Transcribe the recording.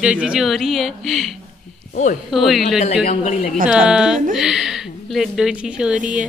लड्डू जी सो रही है। ओए ओए लड्डू, उंगली लगी। हाँ, लड्डू जी सो रही है।